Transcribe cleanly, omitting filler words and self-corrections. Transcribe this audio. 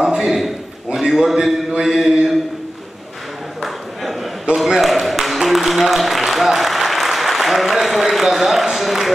În fine, unde ordin nu e dogmeală, în dumneavoastră, da. Mă numesc Sorin Cazan, sunt